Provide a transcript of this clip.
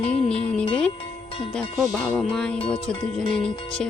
নিয়ে নিবে। তো দেখো বাবা মা এবছর দুজনে নিচ্ছে।